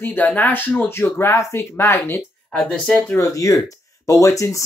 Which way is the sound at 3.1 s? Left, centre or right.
Left.